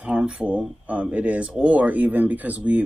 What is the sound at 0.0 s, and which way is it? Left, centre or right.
Speech, centre.